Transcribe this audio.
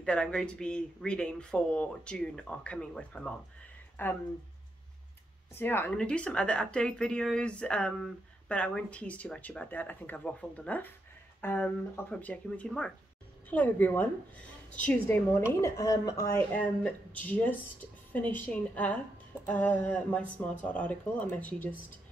That I'm going to be reading for June are coming with my mom. So yeah, I'm going to do some other update videos, but I won't tease too much about that. I think I've waffled enough. I'll probably check in with you tomorrow. Hello everyone. It's Tuesday morning. I am just finishing up my SmartArt article. I'm actually just